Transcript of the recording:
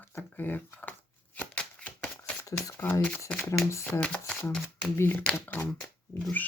Таке, як стискається прям серце. Біль така. Душа.